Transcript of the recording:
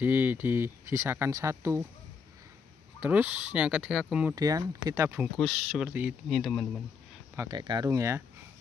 Jadi disisakan satu. Terus yang ketiga kemudian kita bungkus seperti ini teman-teman, pakai karung ya.